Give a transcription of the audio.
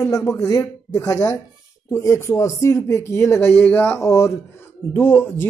लगभग रेट देखा जाए तो 180 रुपये की ये लगाइएगा और 2।